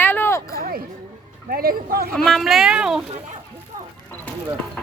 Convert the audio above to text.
แล้วลูก เอามัมแล้ว